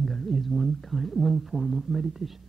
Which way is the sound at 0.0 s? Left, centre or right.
Centre.